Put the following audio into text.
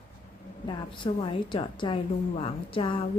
ดาบไสวเจาะใจลุงหวางจา